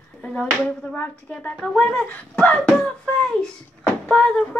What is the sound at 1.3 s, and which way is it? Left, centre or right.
Speech, left.